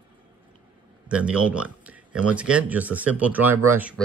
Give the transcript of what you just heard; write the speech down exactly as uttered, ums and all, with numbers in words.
than the old one. And once again, just a simple dry brush.